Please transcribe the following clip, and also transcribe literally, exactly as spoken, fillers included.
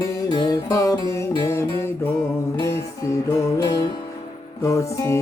Mi, re, fa, mi, re, mi, do, re, si, do, re, do, si.